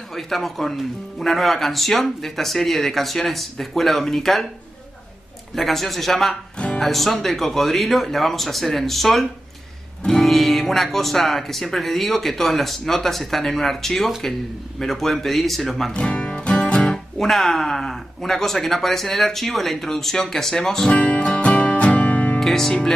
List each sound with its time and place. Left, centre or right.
0.1 s speech: centre
5.6 s speech: centre
15.9 s music: centre
17.2 s speech: centre
20.9 s music: left
22.4 s speech: centre